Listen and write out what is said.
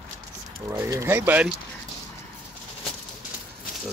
Right here. Hey, buddy. So